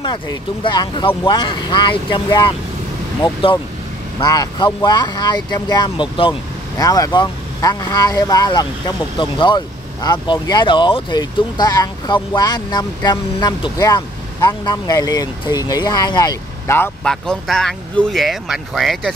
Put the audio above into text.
Thì chúng ta ăn không quá 200 gram một tuần, mà không quá 200 gram một tuần nha bà con, ăn 2 hay 3 lần trong một tuần thôi. Còn giá đỗ thì chúng ta ăn không quá 550 gram, ăn 5 ngày liền thì nghỉ 2 ngày. Đó, bà con ta ăn vui vẻ mạnh khỏe cho.